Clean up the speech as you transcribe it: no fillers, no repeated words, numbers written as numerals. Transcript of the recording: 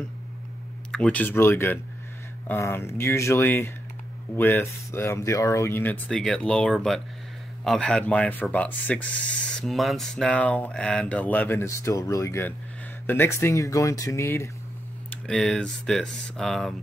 which is really good. Usually with the RO units they get lower, but I've had mine for about 6 months now, and 11 is still really good. The next thing you're going to need is this.